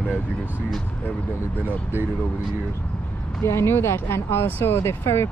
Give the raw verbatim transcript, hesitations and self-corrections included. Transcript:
As you can see, it's evidently been updated over the years. Yeah, I knew that. And also the ferry.